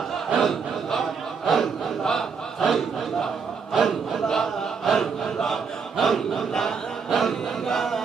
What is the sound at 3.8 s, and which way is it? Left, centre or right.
Chant, centre.